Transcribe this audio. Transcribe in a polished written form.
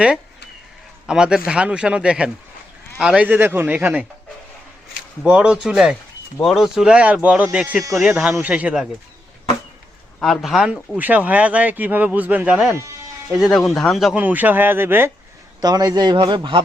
আমাদের ধান উষানো দেখেন। আর এই যে দেখুন এখানে বড় চুলায় আর বড় ডেকসিত করিয়ে ধান উষাইছে লাগে। আর ধান উষা হয়ে যায় কিভাবে বুঝবেন জানেন? এই যে দেখুন, ধান যখন উষা হয়ে যাবে তখন এই যে এইভাবে ভাপ।